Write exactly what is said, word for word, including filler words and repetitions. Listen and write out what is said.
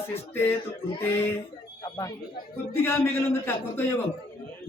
శిష్టే తు కృతే. కొద్దిగా మిగిలిందట కృతయుగం.